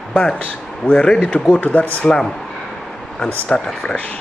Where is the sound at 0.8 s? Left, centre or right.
Left.